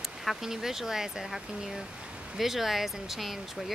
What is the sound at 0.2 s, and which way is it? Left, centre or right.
Speech, centre.